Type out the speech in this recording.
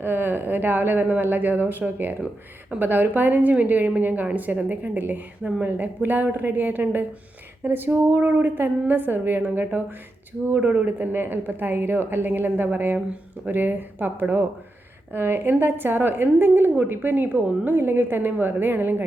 രാവിലെ തന്നെ നല്ല ജലദോഷമൊക്കെ ആയിരുന്നു. അപ്പോൾ അതാ ഒരു 15 മിനിറ്റ് കഴിയുമ്പോൾ ഞാൻ കാണിച്ചു തരാം. ദേ കണ്ടില്ലേ, നമ്മളുടെ പുലാവ് ഇവിടെ റെഡി ആയിട്ടുണ്ട്. അങ്ങനെ ചൂടോടുകൂടി തന്നെ സെർവ് ചെയ്യണം കേട്ടോ. ചൂടോടുകൂടി തന്നെ അല്പം തൈരോ അല്ലെങ്കിൽ എന്താ പറയുക ഒരു പപ്പടമോ എന്താ അച്ചാറോ എന്തെങ്കിലും കൂട്ടി. ഇപ്പോൾ ഇനിയിപ്പോൾ ഒന്നുമില്ലെങ്കിൽ തന്നെ വെറുതെ ആണെങ്കിലും.